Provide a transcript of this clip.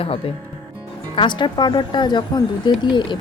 হবে। কাস্টার্ড পাউডারটা যখন দুধে দিয়ে